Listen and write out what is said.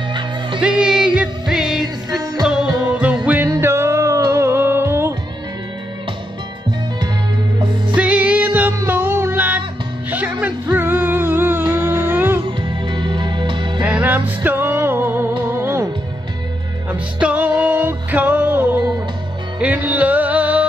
See your face over the window. See the moonlight shining through. And I'm stone cold in love.